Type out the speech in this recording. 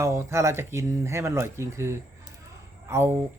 ถ้าเราจะกินให้มันอร่อยจริงคือ เอา